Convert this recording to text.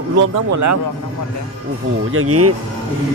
รวมทั้งหมดแล้ว รวมทั้งหมดเลย โอ้โหอย่างนี้